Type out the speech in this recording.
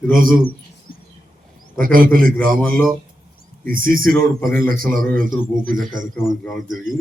ఈరోజు తక్కలపల్లి గ్రామంలో ఈ సీసీ రోడ్ 12,60,000 భూపూజ కార్యక్రమానికి రావడం జరిగింది.